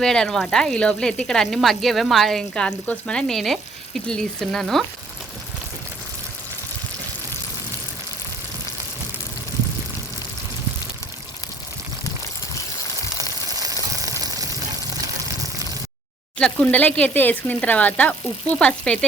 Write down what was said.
వేడి అనమాట. ఈ లోపల అయితే ఇక్కడ అన్ని మగ్గేవే ఇంకా అందుకోసమనే నేనే ఇట్లా తీస్తున్నాను. ఇట్లా కుండలోకి అయితే వేసుకున్న తర్వాత ఉప్పు పసుపు అయితే.